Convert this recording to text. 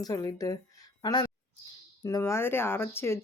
சொல்லிட்டு. ஆனால் இந்த மாதிரி அரைச்சி.